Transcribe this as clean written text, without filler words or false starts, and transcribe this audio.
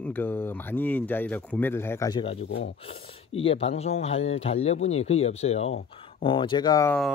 많이 이제 이렇게 구매를 해 가셔가지고 이게 방송할 잔여분이 거의 없어요. 제가.